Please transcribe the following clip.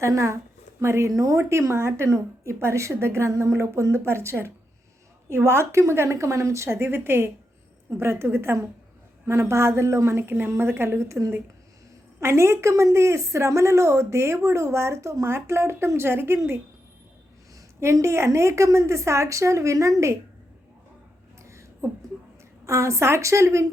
తన మరి నోటి మాటను ఈ పరిశుద్ధ గ్రంథంలో పొందుపరిచారు. ఈ వాక్యము కనుక మనం చదివితే బ్రతుకుతాము, మన బాధల్లో మనకి నెమ్మది కలుగుతుంది. అనేక మంది శ్రమలలో దేవుడు వారితో మాట్లాడటం జరిగింది. ఏంటి, అనేక మంది సాక్ష్యాలు వినండి. ఆ సాక్ష్యాలు.